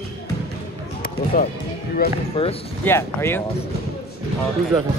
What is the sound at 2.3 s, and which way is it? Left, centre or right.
Speech, centre.